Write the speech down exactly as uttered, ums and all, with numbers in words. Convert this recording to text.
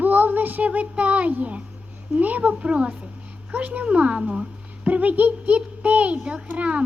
Любов лише витає. Небо просить кожну маму, приведіть дітей до храму.